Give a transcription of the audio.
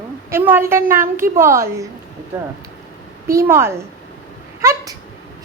এই মলটার নাম কি বল? এটা পি মল। হাট।